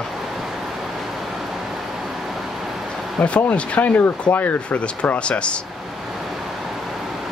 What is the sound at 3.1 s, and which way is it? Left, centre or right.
Speech, left.